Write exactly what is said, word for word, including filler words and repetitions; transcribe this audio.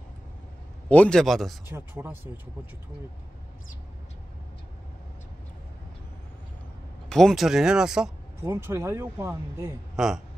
언제 받았어? 제가 졸았어요, 저번 주 토요일. 보험 처리 해놨어? 보험 처리하려고 하는데. 어.